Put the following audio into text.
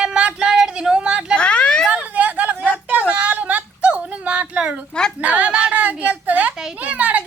మాట్లాడేది నువ్వు మాట్లాడు, గలకు చెప్తే చాలు మత్తు నువ్వు మాట్లాడు. నా మాట గెలుతుంది, నీ మాట.